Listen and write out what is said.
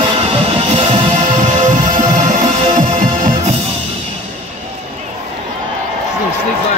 She's gonna sneak by.